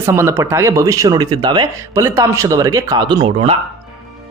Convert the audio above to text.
ಸಂಬಂಧಪಟ್ಟ ಹಾಗೆ ಭವಿಷ್ಯ ನುಡಿತಿದ್ದಾವೆ. ಫಲಿತಾಂಶದವರೆಗೆ ಕಾದು ನೋಡೋಣ.